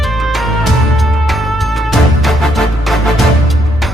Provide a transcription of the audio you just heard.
(no speech)